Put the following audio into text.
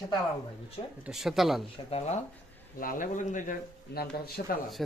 শ্বেতালাল ভাই, বুঝছো? এটা শ্বেতালাল। শ্বেতালাল, লালে বলে কিন্তু এটা নামটা হচ্ছে শ্বেতালাল।